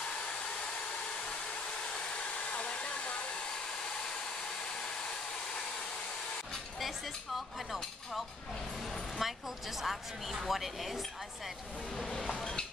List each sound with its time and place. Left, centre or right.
2.5 s hair dryer: left
7.3 s a woman's voice: centre
12.2 s a sound: centre